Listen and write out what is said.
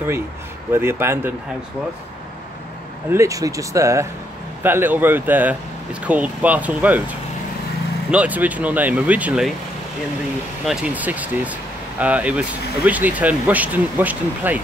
Where the abandoned house was. And literally just there, that little road there is called Bartle Road. Not its original name. Originally, in the 1960s, it was originally termed Rushton Place.